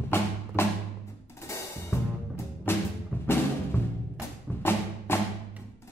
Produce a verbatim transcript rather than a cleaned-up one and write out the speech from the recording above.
(no speech)